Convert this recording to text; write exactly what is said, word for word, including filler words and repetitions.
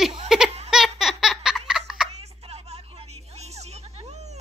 ¿Eso es trabajo difícil?